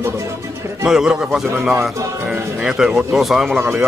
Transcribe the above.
No, yo creo que fácil no es nada en este deporte. Todos sabemos la calidad.